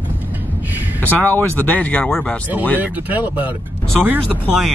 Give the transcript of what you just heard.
It's not always the dead you got to worry about, it's the living. And he lived to tell about it. So here's the plan.